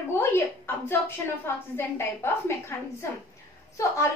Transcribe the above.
Absorption of oxygen type of mechanism. So